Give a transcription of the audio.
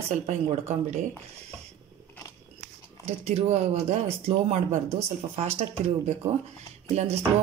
ಸ್ವಲ್ಪ ಹಿಂಗೆ ಹೊಡ್ಕೊಂಬಿಡಿ. ಅಂದರೆ ತಿರುವುವಾಗ ಸ್ಲೋ ಮಾಡಬಾರ್ದು, ಸ್ವಲ್ಪ ಫಾಸ್ಟಾಗಿ ತಿರುಗಬೇಕು. ಇಲ್ಲಾಂದರೆ ಸ್ಲೋ.